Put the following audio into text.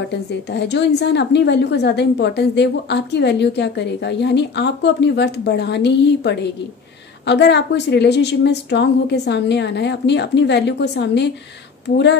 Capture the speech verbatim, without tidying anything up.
देता है। जो इंसान अपनी वैल्यू को ज़्यादा इंपॉर्टेंस दे वो आपकी वैल्यू क्या करेगा, यानी आपको अपनी वर्थ बढ़ानी ही पड़ेगी। अगर आपको इस रिलेशनशिप में स्ट्रांग होकर सामने आना है, अपनी अपनी वैल्यू को सामने पूरा।